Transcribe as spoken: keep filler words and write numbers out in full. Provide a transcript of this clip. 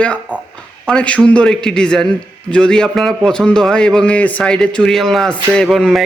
অনেক সুন্দর একটি ডিজাইন, যদি আপনারা পছন্দ হয়। এবং এই সাইডে চুড়িয়ালনা আছে এবং।